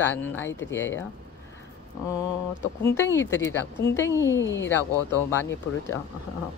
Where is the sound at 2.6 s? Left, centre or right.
Left.